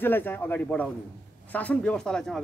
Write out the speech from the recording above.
राज्यलाई चाहिँ अगाडि बढाउने हो, शासन व्यवस्थालाई चाहिँ।